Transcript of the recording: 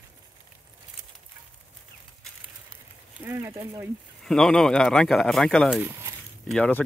Déjame meterlo ahí. No, no, ya, arráncala, arráncala y ahora se